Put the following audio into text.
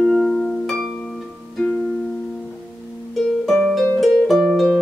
(no speech)